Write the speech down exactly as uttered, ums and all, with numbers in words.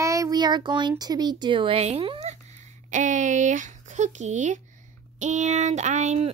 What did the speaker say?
Today we are going to be doing a cookie, and I'm